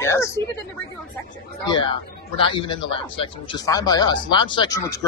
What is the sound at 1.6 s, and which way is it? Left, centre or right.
A man's voice, centre.